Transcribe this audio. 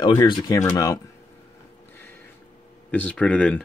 Oh, here's the camera mount. This is printed in